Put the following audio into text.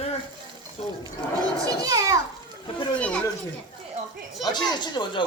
또 이 치즈예요. 페페로니 올려주세요. 아, 치즈 먼저.